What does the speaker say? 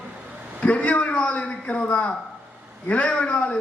பெரியவர்களால் இருக்கிறதா, இளையவர்களால்?